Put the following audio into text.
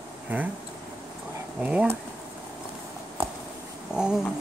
All right, one more. Boom.